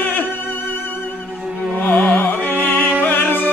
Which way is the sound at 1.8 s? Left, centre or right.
Left.